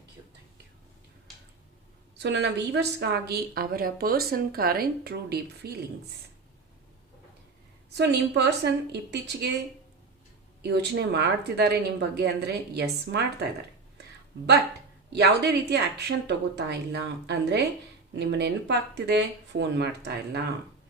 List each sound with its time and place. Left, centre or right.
2.1 s a woman's voice: right
7.9 s speech: right
15.1 s speech: right